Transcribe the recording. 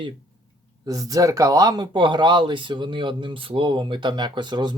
З дзеркалами погрались вони, одним словом, і там якось.